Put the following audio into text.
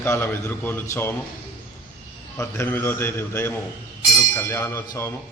కాలం ఎదుర్కోలుత్సవము, 18వ తేదీ ఉదయము తిరు కళ్యాణోత్సవము.